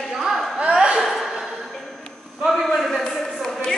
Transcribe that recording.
Bobby wouldn't have been sitting so good.